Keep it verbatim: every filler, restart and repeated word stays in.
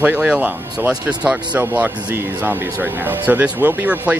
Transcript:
Completely alone. So let's just talk Cellblock Z zombies right now. So this will be replaced.